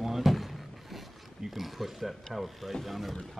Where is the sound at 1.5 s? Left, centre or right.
Centre.